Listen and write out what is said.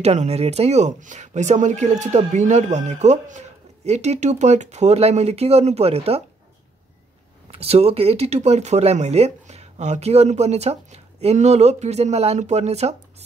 Return हुने rate चाहिँ यो हो। भनेपछि मैले के लेख्छु त, बी not भनेको 82.4लाई मैले के गर्नु पर्यो त? सो ओके, 82.4लाई मैले के गर्नुपर्ने छ? एनुअल हो, प्रेजेन्टमा लानुपर्ने छ।